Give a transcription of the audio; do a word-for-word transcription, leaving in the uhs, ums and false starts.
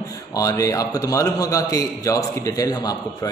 और आपको तो मालूम होगा कि जॉब्स की डिटेल हम आपको।